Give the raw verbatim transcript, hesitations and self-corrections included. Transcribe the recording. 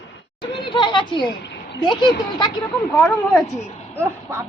Minute হয়ে গেছে, দেখি তেলটা কিরকম গরম হয়েছে। ওহ বাবা।